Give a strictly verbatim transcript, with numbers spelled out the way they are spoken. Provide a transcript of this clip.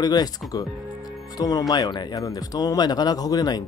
れぐらいしつこく太ももの前をね、やるんで、太ももの前なかなかほぐれないんで。